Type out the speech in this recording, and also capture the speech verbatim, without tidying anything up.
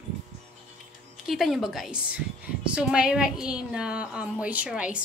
Kita nyo ba guys? So, Myra E na um, moisturizer.